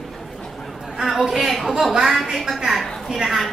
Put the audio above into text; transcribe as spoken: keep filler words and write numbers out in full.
อ่าโอเคเขาบอกว่าให้ประกาศทีละอัน